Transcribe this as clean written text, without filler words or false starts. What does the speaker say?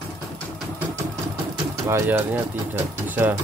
Layarnya tidak bisa.